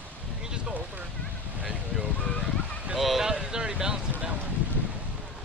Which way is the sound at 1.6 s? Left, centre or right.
Right.